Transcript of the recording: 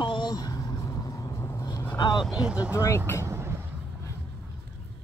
Home, I'll either drink.